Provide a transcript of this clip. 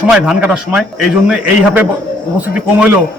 সময় ধান কাটার সময়, এই জন্য এই হাফে উপস্থিতি কম হইলেও।